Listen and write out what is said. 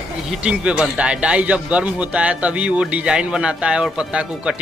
Heating पे बनता है। डाई जब गर्म होता है तभी वो डिजाइन बनाता है और पत्ता को कटिंग।